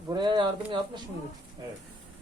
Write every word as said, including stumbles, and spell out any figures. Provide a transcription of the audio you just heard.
Buraya yardım yapmış mıydık? Evet.